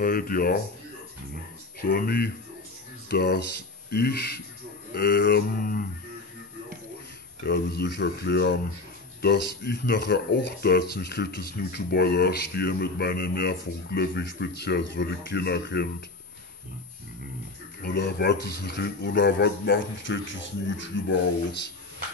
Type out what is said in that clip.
Ja, Johnny, dass ich, ja, wie soll ich erklären, dass ich nachher auch da als ein schlechtes YouTuber da stehe mit meinem mehrfach Spezial, weil die keiner kennt. Oder was macht ein schlechtes YouTuber aus?